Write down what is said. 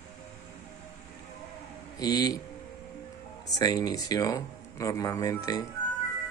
Y se inició normalmente.